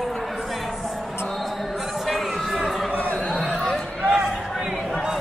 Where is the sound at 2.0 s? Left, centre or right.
Centre.